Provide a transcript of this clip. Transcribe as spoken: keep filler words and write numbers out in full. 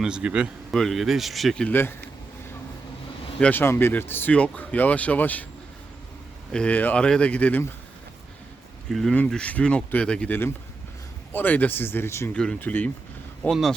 Gördüğünüz gibi bölgede hiçbir şekilde yaşam belirtisi yok. Yavaş yavaş e, araya da gidelim. Güllü'nün düştüğü noktaya da gidelim. Orayı da sizler için görüntüleyeyim. Ondan